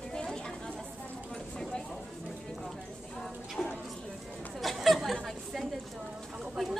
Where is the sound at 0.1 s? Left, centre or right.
Centre.